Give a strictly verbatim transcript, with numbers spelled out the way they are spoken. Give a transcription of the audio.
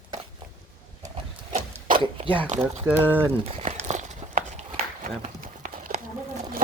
แกะยากเหลือเกิน ครับ